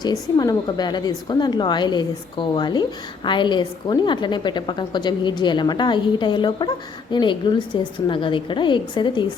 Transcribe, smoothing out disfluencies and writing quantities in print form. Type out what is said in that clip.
చేసి మనం ఒక బేల తీసుకొని దాంట్లో ఆయిల్ వేసేసుకోవాలి. ఆయిల్ వేసుకొని అట్లనే పెట్టే పక్కన కొంచెం హీట్ చేయాలన్నమాట. ఆ హీట్ అయ్యే లోపల నేను ఎగ్ నూడిల్స్ చేస్తున్నా కదా, ఇక్కడ ఎగ్స్ అయితే.